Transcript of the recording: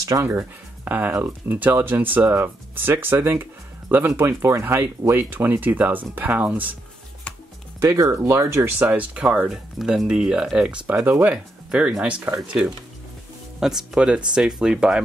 Stronger. Intelligence of 6, I think. 11.4 in height, weight 22,000 pounds. Bigger, larger sized card than the eggs, by the way. Very nice card, too. Let's put it safely by